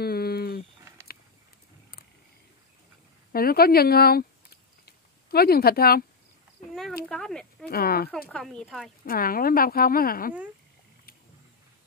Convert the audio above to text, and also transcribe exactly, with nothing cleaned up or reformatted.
Ừ. Này nó có nhân không? Có nhân thịt không? Nó không có mẹ, nó chỉ À. có không không gì thôi. À, nó bánh bao không á hả? Ừ.